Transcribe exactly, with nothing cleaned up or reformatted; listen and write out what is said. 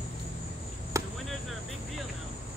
The winners are a big deal now.